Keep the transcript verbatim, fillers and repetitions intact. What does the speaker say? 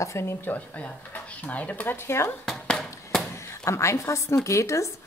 Dafür nehmt ihr euch euer Schneidebrett her. Am einfachsten geht es,